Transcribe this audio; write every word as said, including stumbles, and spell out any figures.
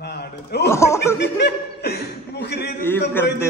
मुखरी। Ewe कर दे।